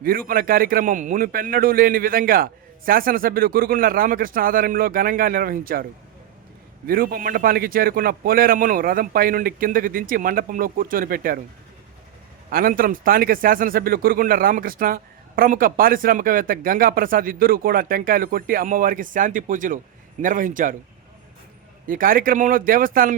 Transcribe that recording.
విరూపణ కార్యక్రమం మునుపెన్నడూ లేని విధంగా శాసనసభ్యులు కురుగుండ్ల రామకృష్ణ ఆధ్వర్యంలో ఘనంగా నిర్వహించారు. విరూప మండపానికి చేరుకున్న పోలేరమ్మను రథం పై నుండి కిందకు దించి మండపంలో కూర్చొని పెట్టారు. అనంతరం స్థానిక శాసనసభ్యులు కురుగుండ్ల రామకృష్ణ, ప్రముఖ పారిశ్రామికవేత్త గంగాప్రసాద్ ఇద్దరూ కూడా టెంకాయలు కొట్టి అమ్మవారికి శాంతి పూజలు నిర్వహించారు. ఈ కార్యక్రమంలో దేవస్థానం